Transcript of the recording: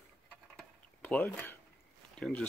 Plug. Again, just